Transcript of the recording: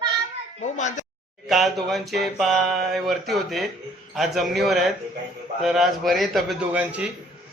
भाऊ मानतो. काल दोघांचे पाय वरती होते, आज जमिनीवर आहेत. तर आज बरे तब्येत दोघांची.